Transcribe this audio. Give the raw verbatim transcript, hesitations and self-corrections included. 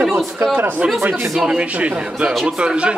Плюс, вот как раз вот плюс ко всему, помещение. Да, значит, вот.